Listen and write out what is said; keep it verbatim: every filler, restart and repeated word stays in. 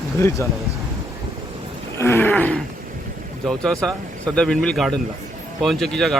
घरीच जाणार असा. जाऊचा असा सध्या विंडमिल गार्डनला, पवनचक्कीच्या.